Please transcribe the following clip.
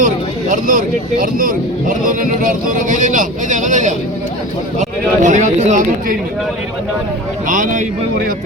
600 600 600 200 600 കഴിഞ്ഞ കഴിഞ്ഞ കഴിഞ്ഞ. 450, 450 കുറയാത്ത.